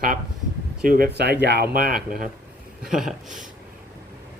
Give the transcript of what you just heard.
ครับ ชื่อเว็บไซต์ยาวมากนะครับ